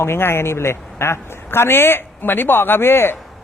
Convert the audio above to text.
เอาง่ายๆแค่นี้ไปเลยนะคันนี้เหมือนที่บอกครับพี่